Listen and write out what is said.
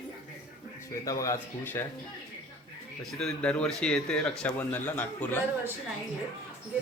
श्वेता बघा आज खुश आहे. तशी तर ती दरवर्षी येते रक्षाबंधनला नागपूरला. दरवर्षी नाही येत.